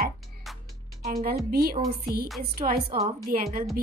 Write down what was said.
Angle BOC is twice of the angle